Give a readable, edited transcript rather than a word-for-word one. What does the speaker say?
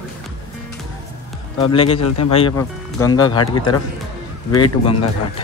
तो अब लेके चलते हैं भाई अब गंगा घाट की तरफ, वे टू गंगा Ghat.